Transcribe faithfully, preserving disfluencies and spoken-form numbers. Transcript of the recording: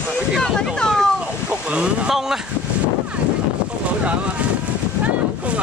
五東啊！好慘啊！